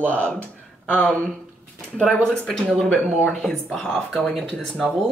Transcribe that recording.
Loved. But I was expecting a little bit more on his behalf going into this novel.